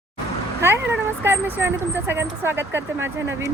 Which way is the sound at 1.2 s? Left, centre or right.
Centre.